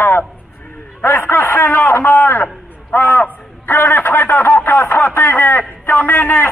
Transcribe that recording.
Est-ce que c'est normal, hein, que les frais d'avocat soient payés, qu'un ministre